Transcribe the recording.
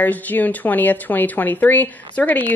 June 20th, 2023. So we're going to use